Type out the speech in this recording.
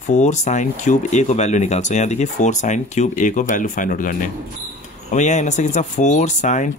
4 sign cube ए को value निकाल्छौँ। यहाँदेखि 4 साइन क्युब ए को value find out गर्ने। अब यहाँ हेर्न सकिन्छ 4 साइन।